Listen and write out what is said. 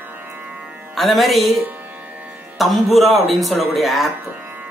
அந்த மாதிரி தம்புரா அப்படின்னு சொல்லக்கூடிய ஆப்.